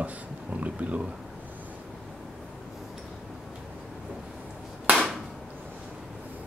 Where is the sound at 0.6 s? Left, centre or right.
Right.